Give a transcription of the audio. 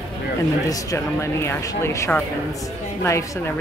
And then this gentleman, he actually sharpens knives and everything.